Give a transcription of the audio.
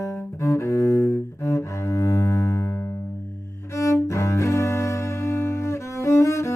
(no speech)